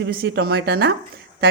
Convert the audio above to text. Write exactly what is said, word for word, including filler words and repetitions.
ಬಿಸಿ ಟೊಮೆಟೊನ.